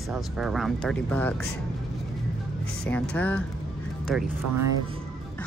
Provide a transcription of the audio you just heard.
Sells for around 30 bucks. Santa, 35.